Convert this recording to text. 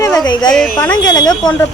வகைகள், பனங்கிழங்கு போன்ற.